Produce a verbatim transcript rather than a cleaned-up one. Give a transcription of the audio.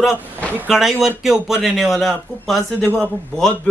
पूरा ये कढ़ाई वर्क के ऊपर रहने वाला है। आपको पास से देखो, आपको बहुत।